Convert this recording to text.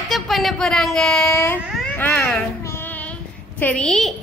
Makeup பண்ண போறாங்க. சரி.